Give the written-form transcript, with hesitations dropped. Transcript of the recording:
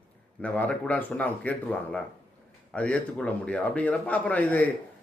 என்ன வரக்கூடாதுன்னு சொன்னால் அவங்க கேட்டுருவாங்களா? அது ஏற்றுக்கொள்ள முடியாது. அப்படிங்கிறப்ப அப்புறம் இது.